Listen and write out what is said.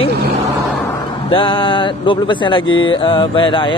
Dan 20% lagi bahan lain.